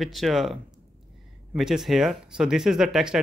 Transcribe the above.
which is here. So this is the text.